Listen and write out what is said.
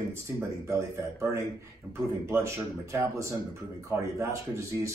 Stimulating belly fat burning, improving blood sugar metabolism, improving cardiovascular disease.